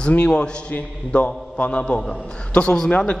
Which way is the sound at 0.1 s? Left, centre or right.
Left.